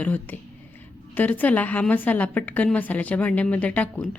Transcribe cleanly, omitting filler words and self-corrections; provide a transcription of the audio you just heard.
होते. तर चला, हा मसाला पटकन मसाल्याच्या भांड्यामध्ये टाकून.